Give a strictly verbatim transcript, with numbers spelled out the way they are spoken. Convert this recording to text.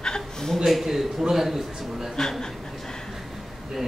뭔가 이렇게 돌아다니고 있을지 몰라요, 사람들이. 네.